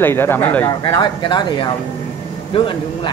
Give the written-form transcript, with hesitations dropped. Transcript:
Ly để ra mấy ly. Cái đó thì hồi trước anh cũng làm.